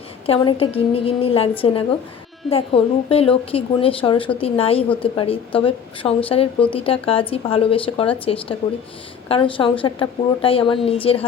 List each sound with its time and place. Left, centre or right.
0.3 s a woman's voice: centre